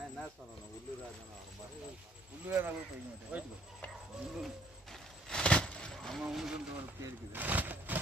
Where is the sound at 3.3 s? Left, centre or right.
Right.